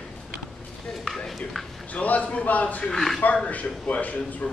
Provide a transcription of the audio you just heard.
Okay, thank you. So let's move on to partnership questions. We're